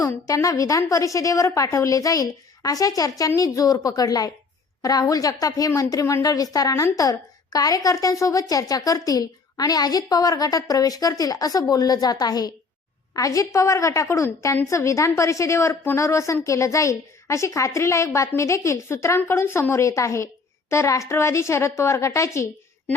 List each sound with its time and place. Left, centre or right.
0.0 s a woman's voice: left